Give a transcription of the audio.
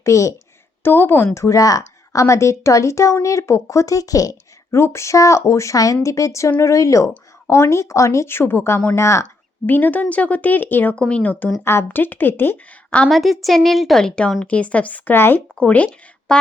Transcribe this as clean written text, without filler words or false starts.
তো বন্ধুরা, আমাদের টলিটাউনের পক্ষ থেকে রূপসা ও সায়নদীপের জন্য রইল অনেক অনেক শুভকামনা। বিনোদন জগতের এরকমই নতুন আপডেট পেতে আমাদের চ্যানেল টলিটাউনকে সাবস্ক্রাইব করে।